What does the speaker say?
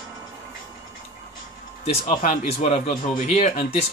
This op amp is what I've got over here, and this